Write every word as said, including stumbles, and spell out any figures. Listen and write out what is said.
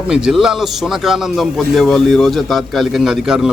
మీ జిల్లాలో సునకానందం పొందే వాళ్ళు ఈరోజు తాత్కాలికంగా అధికారంలో.